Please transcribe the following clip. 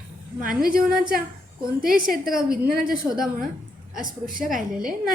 मानवी जीवनाच्या कोणतेही क्षेत्र विज्ञानाच्या शोधामुळे अस्पृश्य राहिलेले नाही.